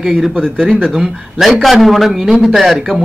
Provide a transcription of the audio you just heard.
இருப்பது தெரிந்ததும் லைகா நிறுவனம் இணைந்து தயாரிக்க.